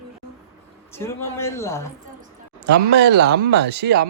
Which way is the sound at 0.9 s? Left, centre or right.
Centre.